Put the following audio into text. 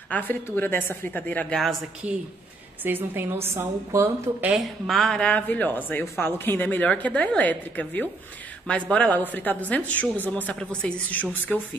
A fritura dessa fritadeira gás aqui, vocês não têm noção o quanto é maravilhosa. Eu falo que ainda é melhor que a da elétrica, viu? Mas bora lá, eu vou fritar 200 churros, vou mostrar pra vocês esses churros que eu fiz.